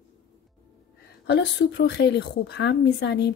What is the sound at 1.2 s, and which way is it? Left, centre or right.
Speech, left.